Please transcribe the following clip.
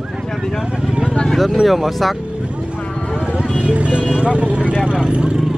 Rất nhiều màu sắc.